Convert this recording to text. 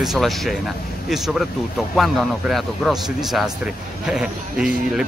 La scena e soprattutto quando hanno creato grossi disastri le